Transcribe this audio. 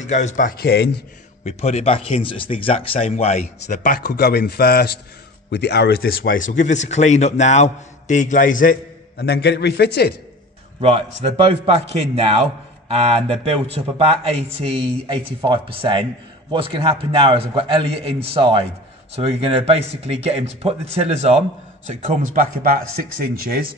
It goes back in, we put it back in so it's the exact same way. So the back will go in first with the arrows this way. So we'll give this a clean up now, deglaze it, and then get it refitted. Right, so they're both back in now and they're built up about 80, 85%. What's going to happen now is I've got Elliot inside. So we're going to basically get him to put the tillers on so it comes back about 6 inches.